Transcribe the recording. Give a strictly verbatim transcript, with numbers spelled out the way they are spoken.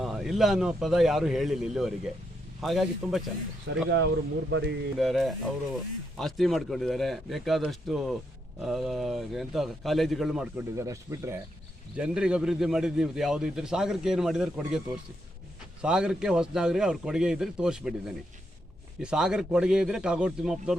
ಇಲ್ಲ ಅನ್ನೋ ಪದ ಯಾರೂ ಹೇಳಿಲ್ಲ ಇಲ್ಲಿವರೆಗೆ. ಹಾಗಾಗಿ ತುಂಬ ಚೆನ್ನಾಗಿದೆ. ಸರ್, ಈಗ ಅವರು ಮೂರು ಬಾರಿ ಇದ್ದಾರೆ, ಅವರು ಆಸ್ತಿ ಮಾಡ್ಕೊಂಡಿದ್ದಾರೆ, ಬೇಕಾದಷ್ಟು ಆ, ಎಂಥ ಕಾಲೇಜುಗಳು ಮಾಡ್ಕೊಂಡಿದ್ದಾರೆ. ಅಷ್ಟು ಬಿಟ್ಟರೆ ಜನರಿಗೆ ಅಭಿವೃದ್ಧಿ ಮಾಡಿದ್ದು ನೀವು ಯಾವುದು ಇದ್ದರೆ ಸಾಗರಕ್ಕೆ ಏನು ಮಾಡಿದರೆ ಕೊಡುಗೆ ತೋರಿಸಿ. ಸಾಗರಕ್ಕೆ ಹೊಸನಗರಿಗೆ ಅವ್ರ ಕೊಡುಗೆ ಇದ್ದರೆ ತೋರಿಸ್ಬಿಡಿ ನನಗೆ. ಈ ಸಾಗರಕ್ಕೆ ಕೊಡುಗೆ ಇದ್ದರೆ ಕಾಗೋಡು ತಿಮ್ಮಪ್ಪನವ್ರು.